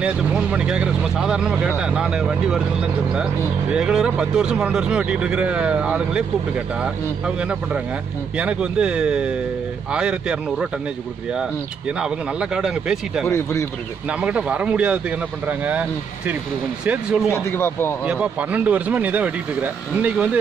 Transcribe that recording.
நேற்று ஃபோன் பண்ணி கேட்குறேன், சும்மா சாதாரணமாக கேட்டேன் நான், வண்டி வருதுன்னு தான் சொல்ல. ரெகுலராக 10 வருஷம் 12 வருஷமா வெட்டிட்டு இருக்கிற ஆளுங்களே கூப்பிட்டு கேட்டா அவங்க என்ன பண்றாங்க, எனக்கு வந்து 1200 ரூபா டன்னேஜ் கொடுக்குறியா? ஏன்னா அவங்க நல்ல காடு அங்கே பேசிக்கிட்டாங்க. புரியுது புரியுது புரியுது. நம்ம கிட்ட வர முடியாததுக்கு என்ன பண்றாங்க, சரி இப்படி கொஞ்சம் சேர்த்து சொல்லுவோம், சேர்த்துக்கு பார்ப்போம். ஏப்பா 12 வருஷமா நீ தான் வெட்டிட்டு இருக்கிற, இன்னைக்கு வந்து.